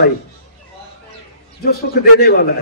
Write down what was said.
जो सुख देने वाला है।